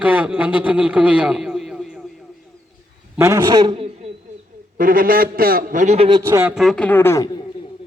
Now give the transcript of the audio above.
വന്നെത്തി നിൽക്കുകയാണ്. മനുഷ്യർ ഒരു വല്ലാത്ത വഴിപിഴച്ച പോക്കിലൂടെ.